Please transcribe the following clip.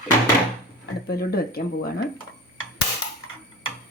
അടുപ്പിലോട്ട് വെക്കാൻ പോവുകയാണ്.